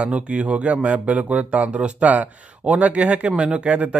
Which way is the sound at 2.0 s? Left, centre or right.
Right.